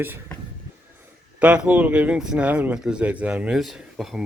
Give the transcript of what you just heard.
Daxil oluruq evin içinə, hörmətli izləyicilərimiz. Baxın.